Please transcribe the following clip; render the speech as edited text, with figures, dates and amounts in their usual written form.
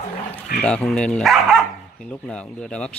Chúng ta không nên là cái lúc nào cũng đưa ra bác.